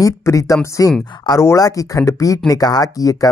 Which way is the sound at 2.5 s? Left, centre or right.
Left.